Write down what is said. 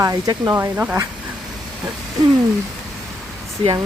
ายจักหน่อยเนาะค่ะ เสียง